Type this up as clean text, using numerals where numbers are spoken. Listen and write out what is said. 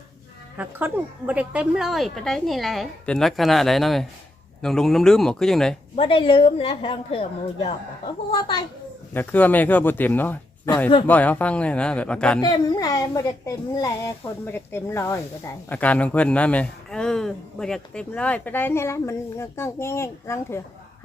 หากคนบ่ได้เต็มร้อยไปได้นี่แหละ เป็นลักษณะใดเนาะแม่หลงๆลืมๆบ่คือจังได บ่ได้ลืมแล้วทางเถื่อหมูหยอกก็หัวไป แต่คือว่าแม่คือว่าบ่เต็มเนาะบ่ให้เฮาฟังเลยนะแบบอาการ บ่เต็มแหละบ่ได้เต็มแหละคนบ่ได้เต็มร้อยก็ได้ อาการของเพิ่นนะแม่ เออบ่ได้เต็มร้อยไปได้นี่แหละมันก็แง่ๆลังเถื่อ